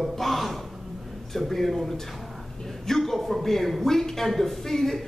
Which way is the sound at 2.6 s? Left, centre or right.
Centre.